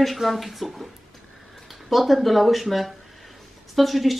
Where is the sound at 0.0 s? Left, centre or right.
Centre.